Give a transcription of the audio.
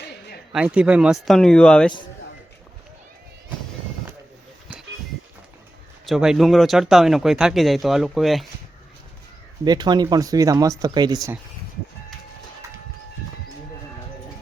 અહીંથી ભાઈ મસ્તનું વ્યૂ આવે છે. જો ભાઈ ડુંગરો ચડતા હોય ને કોઈ થાકી જાય તો આ લોકોએ બેઠવાની પણ સુવિધા મસ્ત કરી છે.